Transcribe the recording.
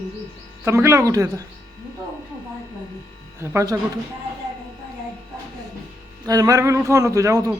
તમે કેટલા વાગે ઉઠ્યા હતા? હું તો ઉઠું 5 વાગે. 5 વાગે ઉઠો? આજે મારે વહેલું ઉઠવાનું હતું, જાઉં તું.